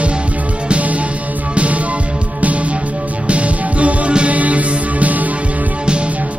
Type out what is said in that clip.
Durvīs.